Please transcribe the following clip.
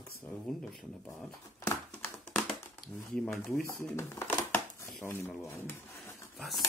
Das ist ein wunderschöner Bart. Hier mal durchsehen. Schauen wir mal rein. Was?